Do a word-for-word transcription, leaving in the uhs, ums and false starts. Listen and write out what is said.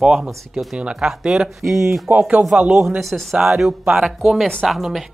Performance que eu tenho na carteira e qual que é o valor necessário para começar no mercado.